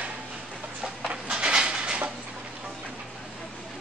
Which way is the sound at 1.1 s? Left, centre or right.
Right.